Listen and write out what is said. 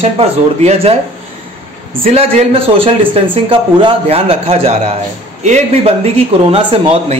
पर जोर दिया जाए। जिला जेल में सोशल डिस्टेंसिंग का पूरा ध्यान रखा जा रहा है। एक भी बंदी की कोरोना से मौत नहीं।